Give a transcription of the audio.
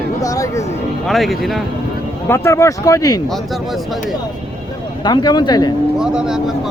দুধ 2.5 KG. 2.5 KG না? বাচ্চার বয়স কয়দিন? বাচ্চার বয়স 6 দিন। দাম কেমন চাইলেন? দাম 1 লাখ।